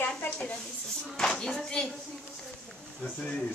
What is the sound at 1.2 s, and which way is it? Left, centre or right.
Speech, centre.